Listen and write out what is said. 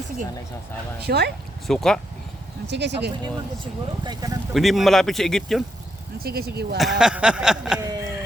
Sige. Sanay sa sawa. Sure? Suka. Sige, sige. Siguro kay kanang Hindi malapit sa igit yun. Sige, sige. Wow.